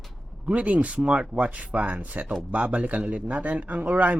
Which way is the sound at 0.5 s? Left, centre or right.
Right.